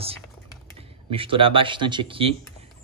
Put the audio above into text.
Misturar bastante aqui.